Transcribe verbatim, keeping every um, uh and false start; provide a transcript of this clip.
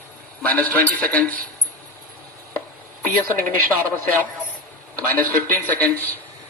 Minus twenty seconds. P S one ignition R M S M. Minus fifteen seconds.